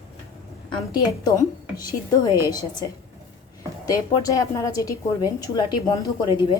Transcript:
আমটি একদম সিদ্ধ হয়ে এসেছে। তো এ পর্যায়ে আপনারা যেটি করবেন, চুলাটি বন্ধ করে দিবেন।